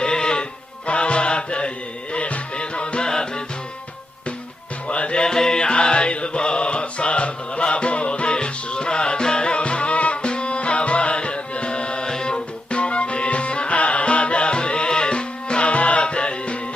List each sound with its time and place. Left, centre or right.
0.0 s music: left
4.8 s music: left
5.2 s music: centre